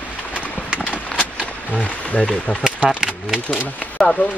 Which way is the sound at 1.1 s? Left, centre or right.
Left.